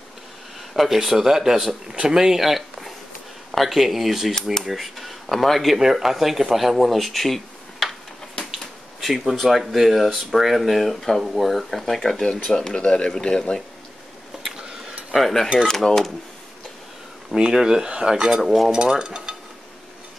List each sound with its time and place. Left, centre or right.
0.7 s speech: centre
5.8 s speech: centre
8.4 s finger snapping: left
9.0 s speech: centre
12.7 s speech: left
14.6 s a sound: centre
15.0 s cutlery: centre
15.6 s speech: centre
17.4 s speech: centre
17.8 s stir: right
18.1 s speech: centre
18.4 s speech: centre
18.7 s stir: right